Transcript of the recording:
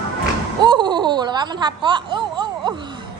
อู้หูระวังมันทับเคาะโอ้โอ้โอ้